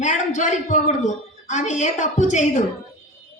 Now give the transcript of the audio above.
Madam జోలికి పోకూడదు, ఆమె ఏ తప్పు చేయదు.